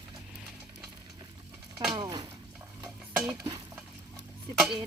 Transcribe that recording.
9 10 11